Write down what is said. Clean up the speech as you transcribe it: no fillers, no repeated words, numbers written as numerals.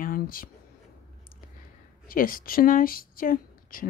Gdzie jest 13?